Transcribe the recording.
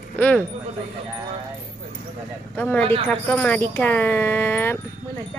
ก็มาดีครับ ก็มาดีครับ มื้อนั้น